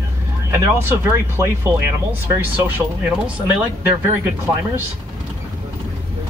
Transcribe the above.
And they're also very playful animals, very social animals, and they're very good climbers.